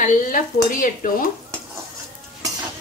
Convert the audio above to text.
நல்லா பொரியட்டும்.